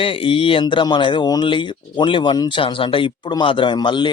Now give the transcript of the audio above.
ఈ యంత్రం అనేది only one chance, అంటే ఇప్పుడు మాత్రమే, మళ్ళీ.